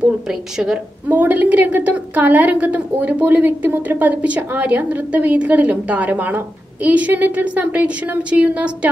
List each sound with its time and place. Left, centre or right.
0.3 s a woman's voice: centre
1.0 s a woman's voice: right